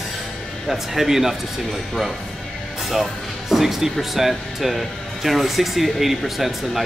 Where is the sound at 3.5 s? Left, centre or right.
Centre.